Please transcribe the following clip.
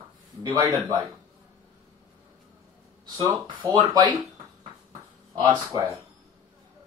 Divided by, so 4 pi r square.